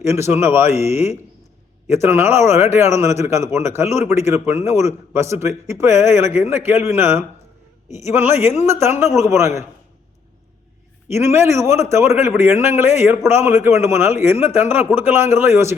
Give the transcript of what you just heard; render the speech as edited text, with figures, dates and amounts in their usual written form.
என்று சொன்ன வாய் எத்தனை நாளாக அவளை வேட்டையாடணும்னு நினச்சிருக்கான் அந்த பொண்ணை. கல்லூரி படிக்கிற பெண்ணை ஒரு பஸ்ஸு ட்ரெயின். இப்போ எனக்கு என்ன கேள்வின்னா, இவன்லாம் என்ன தண்டனை கொடுக்க போகிறாங்க? இனிமேல் இது போன்ற தவறுகள் இப்படி எண்ணங்களே ஏற்படாமல் இருக்க வேண்டுமானால் என்ன தண்டனை கொடுக்கலாங்கிறத யோசிக்க.